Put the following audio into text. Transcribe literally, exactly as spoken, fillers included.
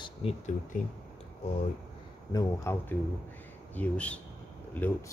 Need to think or know how to use loads.